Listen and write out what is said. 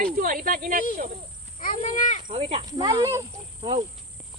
ચોરી ભાગી નાખશો. હવે બેટા. હવ.